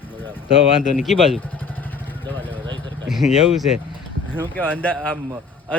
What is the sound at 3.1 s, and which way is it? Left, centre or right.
Speech, centre.